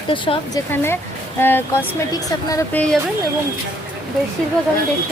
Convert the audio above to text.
একটা শপ যেখানে কসমেটিক্স আপনারা পেয়ে যাবেন এবং বেশিরভাগ আমি দেখতে।